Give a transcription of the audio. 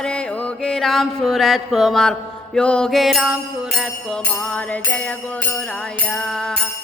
Yogi Ram Surat Kumar, Yogi Ram Surat Kumar, Jaya Guru Raya.